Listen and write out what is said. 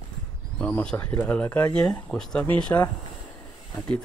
Vamos a girar a la calle Cuesta Misa. Aquí.